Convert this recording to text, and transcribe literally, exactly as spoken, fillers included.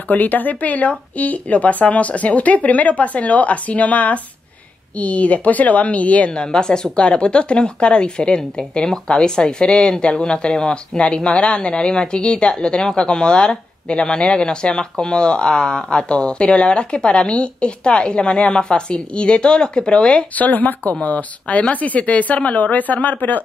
Colitas de pelo y lo pasamos así. Ustedes primero pásenlo así nomás y después se lo van midiendo en base a su cara, porque todos tenemos cara diferente, tenemos cabeza diferente, algunos tenemos nariz más grande, nariz más chiquita, lo tenemos que acomodar de la manera que nos sea más cómodo a, a todos. Pero la verdad es que para mí esta es la manera más fácil y de todos los que probé son los más cómodos. Además, si se te desarma lo volvés a armar, pero